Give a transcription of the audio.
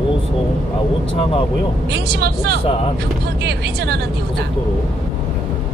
오창하고요. 맹심 없어. 옥산 급하게 회전하는 대우다. 고속도로.